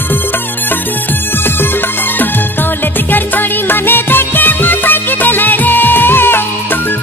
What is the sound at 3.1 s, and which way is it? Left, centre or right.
Music, left.